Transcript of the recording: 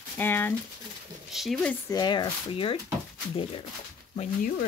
And she was there for your litter when you were.